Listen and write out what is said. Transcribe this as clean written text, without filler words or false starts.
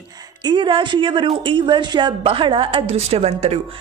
ಈ ರಾಶಿಯವರು ಈ ವರ್ಷ ಬಹಳ ಅದೃಷ್ಟವಂತರು.